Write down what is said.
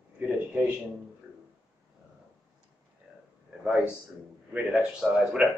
good education, through advice, through graded exercise, whatever.